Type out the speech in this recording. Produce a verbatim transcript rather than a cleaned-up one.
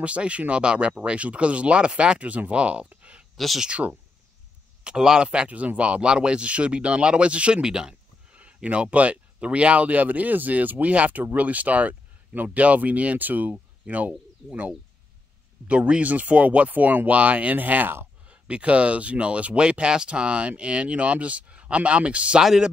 Conversation, you know, about reparations, because there's a lot of factors involved. This is true. A lot of factors involved. A lot of ways it should be done. A lot of ways it shouldn't be done. You know, but the reality of it is, is we have to really start, you know, delving into, you know, you know, the reasons for what for and why and how, because, you know, it's way past time. And, you know, I'm just, I'm, I'm excited